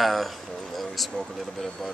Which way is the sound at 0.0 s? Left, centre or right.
Centre.